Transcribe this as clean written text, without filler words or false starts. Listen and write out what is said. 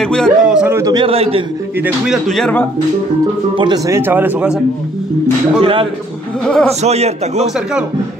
Cuida tu salud y tu mierda y te cuida tu hierba. Pórtense bien, chavales, en su casa. Al final, soy Taku. Boxer Calvo.